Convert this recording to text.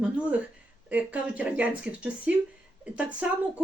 Минулих, як кажуть, радянських часів. Так само.